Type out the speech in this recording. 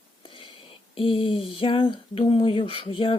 І я думаю, що я